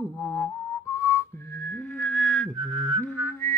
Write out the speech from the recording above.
(no speech)